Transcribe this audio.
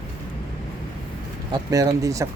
At meron din siyang